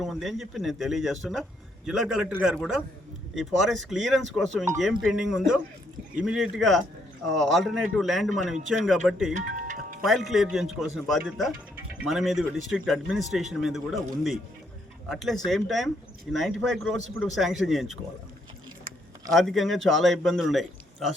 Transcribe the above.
ఉంది అని చెప్పి నేను తెలియజేస్తున్నా. జిల్లా కలెక్టర్ గారు కూడా ఈ ఫారెస్ట్ క్లియరెన్స్ కోసం ఇంకేం పెండింగ్ ఉందో ఇమీడియట్గా ఆల్టర్నేటివ్ ల్యాండ్ మనం ఇచ్చాం కాబట్టి ఫైల్ క్లియర్ చేయించుకోవాల్సిన బాధ్యత మన మీద, డిస్ట్రిక్ట్ అడ్మినిస్ట్రేషన్ మీద కూడా ఉంది. అట్లే సేమ్ టైం ఈ 95 క్రోర్స్ ఇప్పుడు శాంక్షన్ చేయించుకోవాలి. ఆర్థికంగా చాలా ఇబ్బందులు ఉన్నాయి. రాష్ట్ర.